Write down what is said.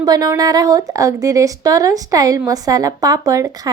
बनवणार आहोत अगदी रेस्टॉरंट स्टाईल मसाला पापड.